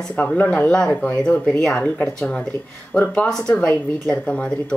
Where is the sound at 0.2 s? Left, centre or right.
Centre.